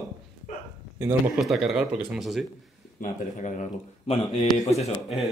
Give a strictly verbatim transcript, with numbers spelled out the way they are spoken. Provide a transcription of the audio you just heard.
Y no lo hemos puesto a cargar porque somos así. Me da pereza cargarlo. Bueno, eh, pues eso. Eh,